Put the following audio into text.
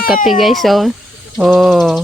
Kape guys, oh. Oh.